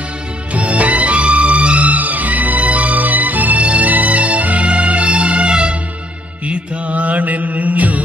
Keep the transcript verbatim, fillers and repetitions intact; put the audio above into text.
ഇതാണെൻ.